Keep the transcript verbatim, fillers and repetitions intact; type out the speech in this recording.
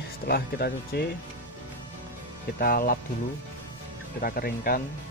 Setelah kita cuci, kita lap dulu, kita keringkan.